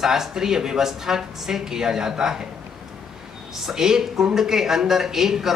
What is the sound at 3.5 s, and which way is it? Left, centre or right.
Speech, centre.